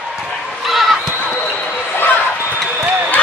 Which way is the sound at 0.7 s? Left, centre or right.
Centre.